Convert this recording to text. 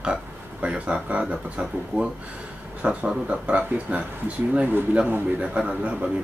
Bukayo Saka dapat satu gol, satu-satu tak praktis. Nah, disinilah yang gue bilang membedakan adalah bagaimana.